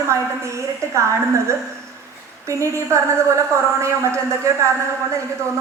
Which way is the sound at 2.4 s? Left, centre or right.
Right.